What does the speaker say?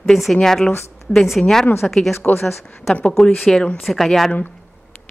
de enseñarnos aquellas cosas, tampoco lo hicieron, se callaron.